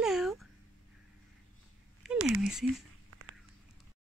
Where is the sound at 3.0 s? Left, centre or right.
Right.